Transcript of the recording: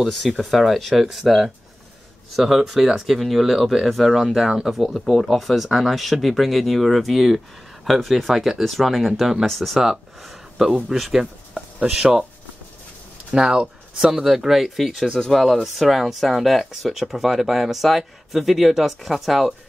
The Superferrite chokes there. So hopefully that's given you a little bit of a rundown of what the board offers, and I should be bringing you a review, hopefully, if I get this running and don't mess this up. But we'll just give a shot. Now, some of the great features as well are the Surround Sound X, which are provided by MSI. If the video does cut out,